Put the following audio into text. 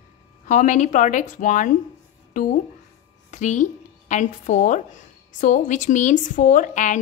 How many products? 1, 2, 3 and 4. So which means 4 and